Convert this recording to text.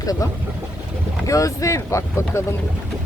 Bakalım. Gözlüğe bir bak bakalım.